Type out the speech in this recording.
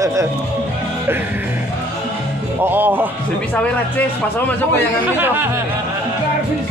Oh. Seng bisa wera ces, pas oma jo goyangan itu. Servis.